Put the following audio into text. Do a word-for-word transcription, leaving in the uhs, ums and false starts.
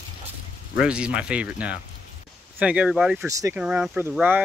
Rosie's my favorite now. Thank everybody for sticking around for the ride.